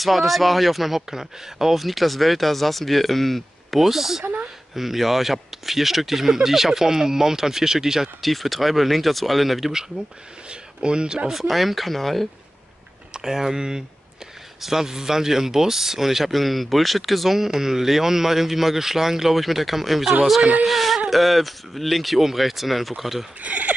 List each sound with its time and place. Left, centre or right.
0.0 s speech: centre
8.2 s speech: centre
10.5 s a sound: right
11.2 s speech: centre
13.2 s speech: centre
23.4 s speech: right